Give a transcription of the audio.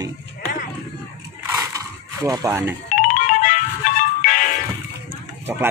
Itu apaan nih? Coklat.